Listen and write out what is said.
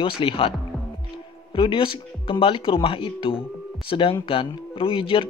Lihat. Rudeus kembali ke rumah itu, sedangkan Ruijerd